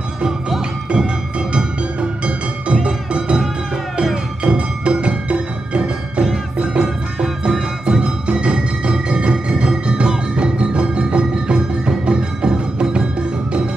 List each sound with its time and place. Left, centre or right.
0.8 s music: right
4.4 s music: right